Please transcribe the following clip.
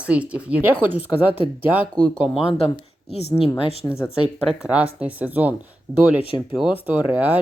Асистів. Я хочу сказати дякую командам із Німеччини за цей прекрасний сезон. Доля чемпіонства реально.